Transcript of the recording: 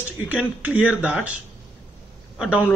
You can clear that or download.